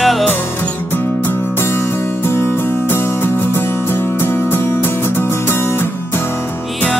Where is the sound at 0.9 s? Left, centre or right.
Left.